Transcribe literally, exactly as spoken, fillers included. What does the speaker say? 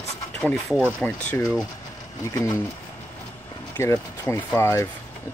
It's twenty-four point two. You can get it up to twenty-five.